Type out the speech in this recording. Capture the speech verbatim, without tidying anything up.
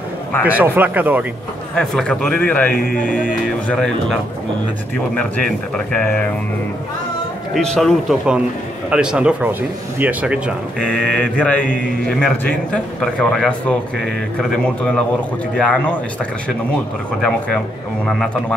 Ma che so, Flaccadori. Eh, Flaccadori direi, userei l'aggettivo emergente perché è un... Il saluto con Alessandro Frosin, D S Reggiano. E direi emergente perché è un ragazzo che crede molto nel lavoro quotidiano e sta crescendo molto. Ricordiamo che è un'annata.